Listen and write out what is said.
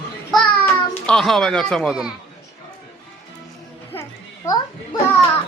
Bam. Aha, ben atamadım. Hoppa.